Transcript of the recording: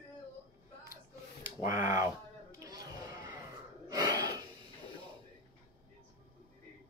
Wow.